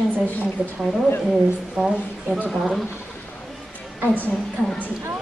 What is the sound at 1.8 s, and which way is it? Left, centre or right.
Speech, centre.